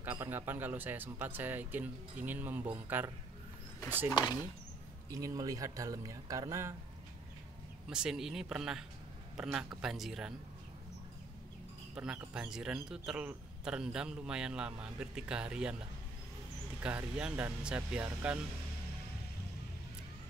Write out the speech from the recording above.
Kapan-kapan kalau saya sempat, saya ingin membongkar mesin ini, ingin melihat dalamnya, karena mesin ini pernah kebanjiran itu terendam lumayan lama, hampir 3 harian lah, 3 harian, dan saya biarkan.